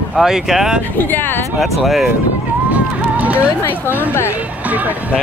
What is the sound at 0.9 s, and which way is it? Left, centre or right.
Speech, left.